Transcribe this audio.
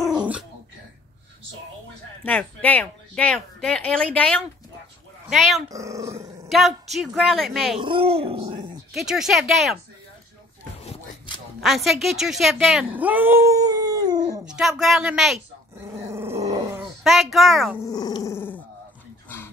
Okay. So I always had No, down, down, down, Ellie, down, down. Don't you growl at me. Get yourself down. I said get yourself down. Stop growling at me. Bad girl.